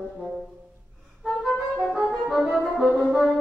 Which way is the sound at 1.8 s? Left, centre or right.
Centre.